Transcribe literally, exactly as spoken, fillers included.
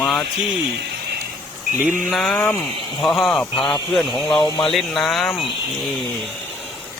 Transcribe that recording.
มาที่ ริมน้ำพาพาเพื่อนของเรามาเล่นน้ำนี่